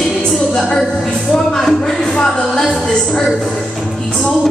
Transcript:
Didn't till the earth. Before my grandfather left this earth, he told